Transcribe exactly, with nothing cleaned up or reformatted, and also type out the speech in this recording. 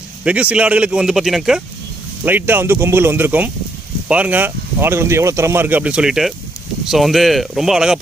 வெகு சில ஆடுகளுக்கு வந்து பார்த்தீங்கன்னாக்கா லைட்டாக வந்து கொம்புகள் வந்திருக்கும். பாருங்கள் ஆடுகள் வந்து எவ்வளோ தரமாக இருக்குது அப்படின்னு சொல்லிட்டு. ஸோ வந்து ரொம்ப அழகாக.